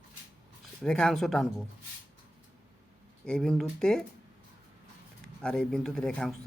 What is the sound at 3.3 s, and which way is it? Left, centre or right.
Speech, centre.